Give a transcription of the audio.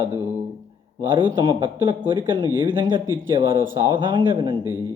కాదు. వారు తమ భక్తుల కోరికలను ఏ విధంగా తీర్చేవారో సావధానంగా వినండి.